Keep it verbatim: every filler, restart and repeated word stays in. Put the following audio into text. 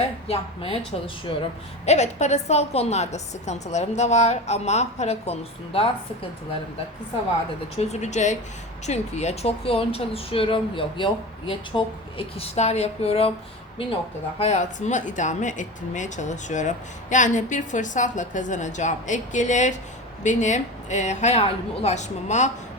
Yapmaya çalışıyorum. Evet, parasal konularda sıkıntılarım da var ama para konusunda sıkıntılarım da kısa vadede çözülecek. Çünkü ya çok yoğun çalışıyorum, yok yok ya çok ek işler yapıyorum. Bir noktada hayatımı idame ettirmeye çalışıyorum. Yani bir fırsatla kazanacağım ek gelir benim e, hayalime ulaşmama